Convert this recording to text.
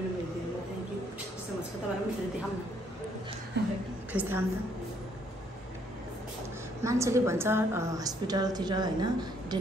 Thank you so much. तपाईँलाई पनि फेरि देखाउँ न, फेस देखाउँ त। मान्छेले भन्छ हस्पिटलतिर होइन।